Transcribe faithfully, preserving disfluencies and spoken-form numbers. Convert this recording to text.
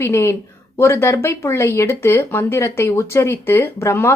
ஒரு தர்பைப் புல்லை எடுத்து மந்திரத்தை உச்சரித்து பிரம்மா.